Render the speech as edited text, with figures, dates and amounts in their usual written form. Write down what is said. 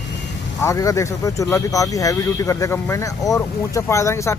आगे का देख सकते हो चूल्हा भी काफ़ी हैवी ड्यूटी कर दिया कंपनी ने, और ऊंचा पायदान के साथ।